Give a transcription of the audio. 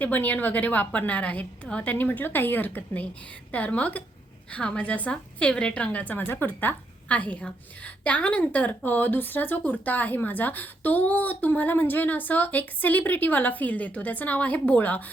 ते बनियन वगैरे वापरणार आहेत. त्यांनी म्हटलं काही हरकत नाही. तर मग हा माझा असा फेवरेट रंगाचा माझा कुर्ता आहे हा. त्यानंतर दुसरा जो कुर्ता आहे माझा, तो तुम्हाला म्हणजे ना असं एक सेलिब्रिटीवाला फील देतो. त्याचं नाव आहे बोळा.